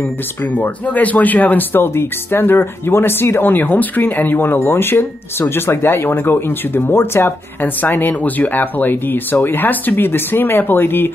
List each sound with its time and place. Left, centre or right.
0.6 s speech: left